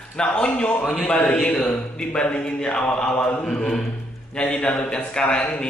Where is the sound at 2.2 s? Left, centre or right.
Left.